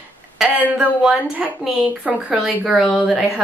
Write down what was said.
And the one technique from Curly Girl that I have